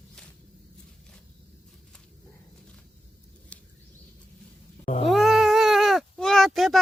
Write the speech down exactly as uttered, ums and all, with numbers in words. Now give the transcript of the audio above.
와, 와, 대박.